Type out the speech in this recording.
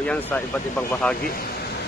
Yan sa iba't ibang bahagi.